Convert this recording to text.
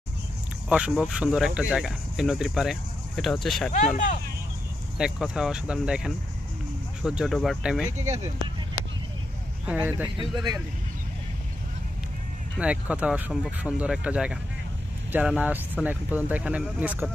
অসম্ভব সুন্দর একটা জায়গা এই নদীর পাড়ে। এটা হচ্ছে ষাটনল। এক কথা অসাধারণ। দেখেন সূর্য ডোবার টাইমে, দেখেন, এক কথা অসম্ভব সুন্দর একটা জায়গা। যারা না আসছেন এখন পর্যন্ত এখানে মিস করতে।